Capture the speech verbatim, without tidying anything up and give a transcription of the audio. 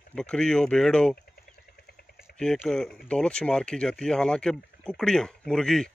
बकरी हो, भेड़ हो, ये एक दौलत शुमार की जाती है। हालांकि कुकड़ियाँ, मुर्गी।